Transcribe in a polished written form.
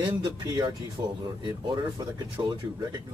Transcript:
In the PRG folder in order for the controller to recognize.